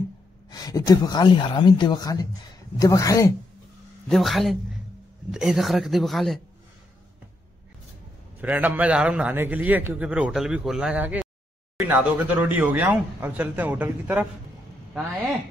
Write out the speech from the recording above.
इतने बकाले हरामी, इतने बकाले, इतने बकाले, इतने बकाले, इधर रख दे बकाले। फ्रेंड अब मैं जा रहा हूँ नहाने के लिए, क्योंकि फिर होटल भी खोलना है जाके। नहा धो के तो रेडी हो गया हूँ, अब चलते हैं होटल की तरफ। कहाँ है?